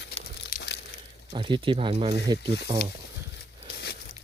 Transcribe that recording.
อาทิตย์ที่ผ่านมาเห็ดหยุดออก